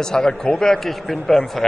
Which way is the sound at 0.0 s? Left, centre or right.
Centre.